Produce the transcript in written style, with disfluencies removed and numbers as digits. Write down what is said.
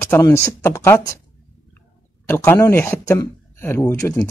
أكثر من 6 طبقات القانون يحتم الوجود.